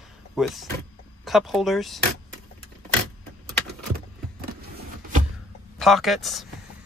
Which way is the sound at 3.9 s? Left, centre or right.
Right.